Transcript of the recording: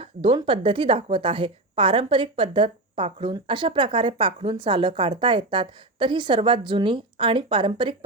दोन पद्धती दाखवत आहे. पारंपरिक पद्धत पाखडून, अशा प्रकारे पाखडून सालं काढता येतात. तर ही सर्वात जुनी आणि पारंपरिक.